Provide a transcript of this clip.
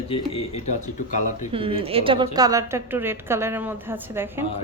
যে এটা আছে একটু কালারটা একটু রেড। এটা আবার কালারটা একটু রেড কালারের মধ্যে আছে দেখেন।